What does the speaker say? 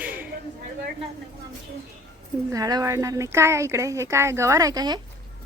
झाडं वाढणार नाही. काय आहे इकडे? हे काय गवार आहे का हे?